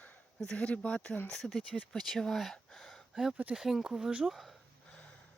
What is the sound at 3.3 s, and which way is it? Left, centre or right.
Speech, centre.